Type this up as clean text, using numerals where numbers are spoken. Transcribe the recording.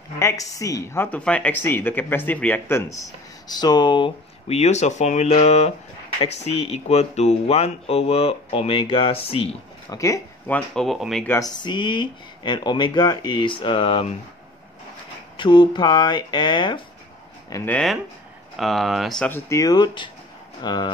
XC, how to find XC, the capacitive reactance. So we use a formula XC equal to 1 over omega C. Okay, 1 over omega C, and omega is 2 pi f, and then substitute.